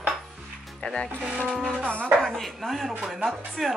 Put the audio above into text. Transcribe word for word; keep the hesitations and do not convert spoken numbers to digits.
いただきます。中に何やろこれ、ナッツやろ。